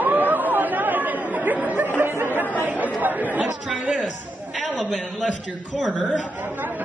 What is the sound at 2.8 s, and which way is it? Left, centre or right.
Speech, right.